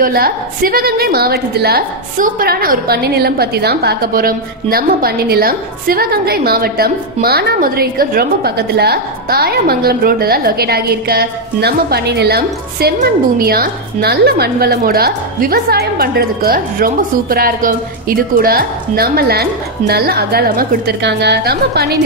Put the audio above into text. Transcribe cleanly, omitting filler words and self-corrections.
சிவகங்கை மாவட்டத்துல சூப்பரான ஒரு பண்ணை நிலம் பத்தி தான் பார்க்க போறோம். நம்ம பண்ணை நிலம் சிவகங்கை மாவட்டம் மானாமதுரைக்கு ரொம்ப பக்கத்துல தாயமங்கலம் ரோட்ல தான் லொகேட் ஆகியிருக்கு. நம்ம பண்ணை நிலம் செம்மண் பூமியா நல்ல மண் வளமோட விவசாயம் பண்றதுக்கு ரொம்ப சூப்பரா இருக்கும். இது கூட நம்ம லேண்ட் நல்ல அகலமா கொடுத்திருக்காங்க. நம்ம பண்ணை